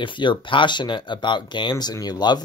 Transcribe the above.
If you're passionate about games and you love